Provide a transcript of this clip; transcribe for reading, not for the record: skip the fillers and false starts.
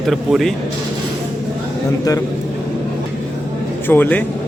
नंतर पुरी, नंतर छोले.